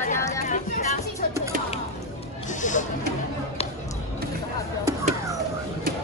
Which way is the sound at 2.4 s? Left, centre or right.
Left.